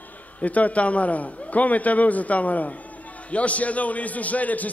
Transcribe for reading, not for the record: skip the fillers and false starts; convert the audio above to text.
I to je Tamara. Ko mi tebe uzeo, Tamara? Još jedna u nizu želje.